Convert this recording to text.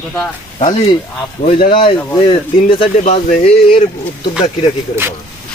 তাহলে ওই জায়গায় যে তিনটে চারটে বাজবে, এর উত্তরটা কিরা কি করে পাবো?